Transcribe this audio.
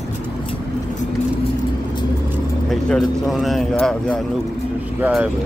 Make sure to tune in, y'all. If y'all new subscribers.